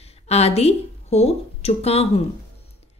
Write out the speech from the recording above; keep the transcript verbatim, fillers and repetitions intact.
आदी हो चुका हूँ।